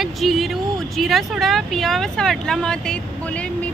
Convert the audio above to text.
जिरा soda पियावासा वाटला, मग ते बोले मी.